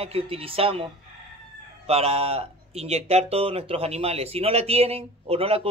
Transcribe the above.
Que utilizamos para inyectar todos nuestros animales. Si no la tienen o no la